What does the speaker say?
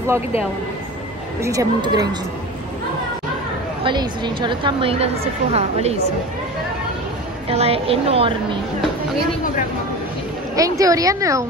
Vlog dela. Gente, é muito grande. Olha isso, gente. Olha o tamanho dessa Sephora. Olha isso. Ela é enorme. Alguém tem que comprar alguma coisa aqui? Em teoria, não.